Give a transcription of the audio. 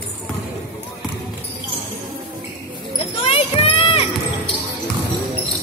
Let's go, Adrian!